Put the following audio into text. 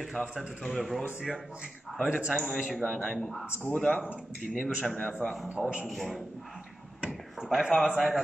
Kfz Tutorial Bros hier. Heute zeigen wir euch, wie wir in einem Skoda die Nebelscheinwerfer tauschen wollen. Die Beifahrerseite.